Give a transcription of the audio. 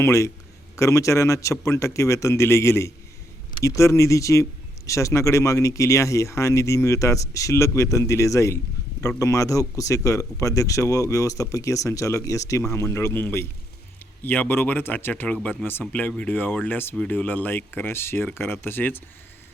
त्यामुळे कर्मचाऱ्यांना 56% वेतन दिले गेले. इतर निधीची शासनाकडे मागणी केली आहे. हा निधी मिळताच शिल्लक वेतन दिले जाईल. डॉक्टर माधव कुसेकर, उपाध्यक्ष व व्यवस्थापकीय संचालक, ST महामंडळ, मुंबई. याबरोबरच आजच्या ठळक बातम्या संपल्या. व्हिडिओ आवडल्यास व्हिडिओला लाईक करा, शेअर करा, तसेच.